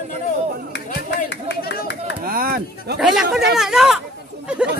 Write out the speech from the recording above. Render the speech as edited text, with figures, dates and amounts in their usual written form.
Yan. Kailan ko na lang, no?